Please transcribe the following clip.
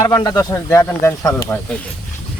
বান্ডা দর্শক দেয়া দেন দেন সালের ভাই।